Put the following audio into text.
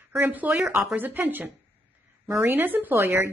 Her employer offers a pension. Marina's employer,